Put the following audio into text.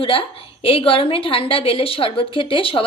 এই গরমে ঠান্ডা বেলের শরবত খেতে সবাই।